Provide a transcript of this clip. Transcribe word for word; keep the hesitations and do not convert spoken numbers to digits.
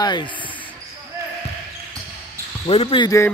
Nice. Way to be, Damien.